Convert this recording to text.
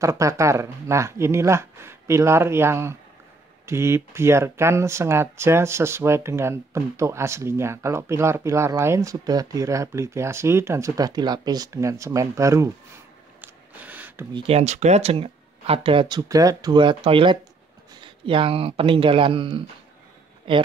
Terbakar. Nah, inilah pilar yang dibiarkan sengaja sesuai dengan bentuk aslinya. Kalau pilar-pilar lain sudah direhabilitasi dan sudah dilapis dengan semen baru. Demikian juga ada juga dua toilet yang peninggalan.